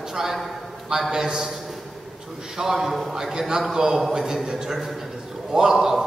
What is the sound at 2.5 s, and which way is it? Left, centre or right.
A man's voice, centre.